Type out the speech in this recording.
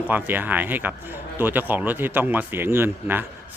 ความเสียหายให้กับตัวเจ้าของรถที่ต้องมาเสียเงินนะ